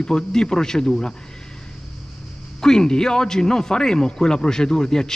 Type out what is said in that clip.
Di procedura. Quindi oggi non faremo quella procedura di